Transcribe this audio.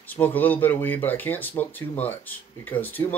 Smoke a little bit of weed, but I can't smoke too much because too